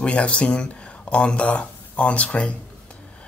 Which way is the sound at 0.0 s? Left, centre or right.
Left.